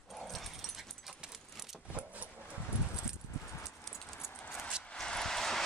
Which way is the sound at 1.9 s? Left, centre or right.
Right.